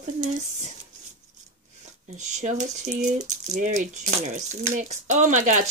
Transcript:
Open this and show it to you. Very generous mix. Oh my God,